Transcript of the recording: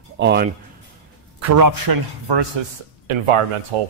On corruption versus environmental.